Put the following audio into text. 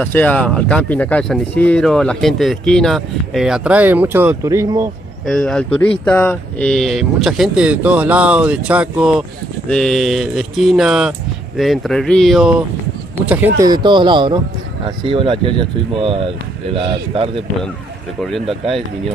Ya sea al camping acá de San Isidro, la gente de Esquina, atrae mucho turismo al turista, mucha gente de todos lados, de Chaco, de Esquina, de Entre Ríos, mucha gente de todos lados, ¿no? Así, bueno, ayer ya estuvimos de la tarde recorriendo acá y vinieron.